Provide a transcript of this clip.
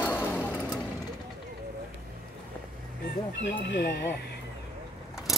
Eu desço lá de lá, ó.